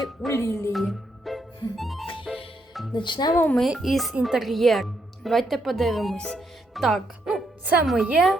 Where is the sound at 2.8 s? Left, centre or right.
Centre.